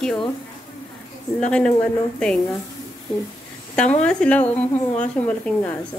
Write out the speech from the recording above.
Oh. Ang laki ng ano, tenga. Tama nga sila, oh, mukha siyang malaking aso.